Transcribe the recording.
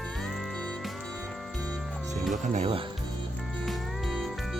เสียงรถคันไหนวะ